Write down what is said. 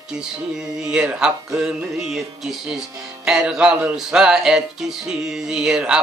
Etkisiz, yer hakkını yetkisiz, er kalırsa etkisiz, yer.